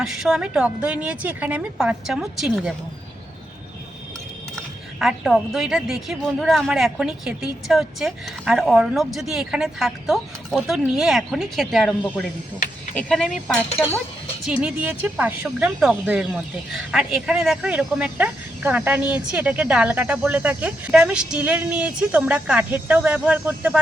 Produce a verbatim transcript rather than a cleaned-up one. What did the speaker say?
পাঁচশো আমি টক দই নিয়েছি, এখানে আমি পাঁচ চামচ চিনি দেব। আর টক দইটা দেখে বন্ধুরা আমার এখনই খেতে ইচ্ছা হচ্ছে, আর অর্ণব যদি এখানে থাকতো ও তো নিয়ে এখনই খেতে আরম্ভ করে দিত। এখানে আমি পাঁচ চামচ চিনি দিয়েছি পাঁচশো গ্রাম টক দইয়ের মধ্যে। আর এখানে দেখো এরকম একটা কাঁটা নিয়েছি, এটাকে ডাল কাঁটা বলে থাকে। এটা আমি স্টিলের নিয়েছি, তোমরা কাঠেরটাও ব্যবহার করতে পারো।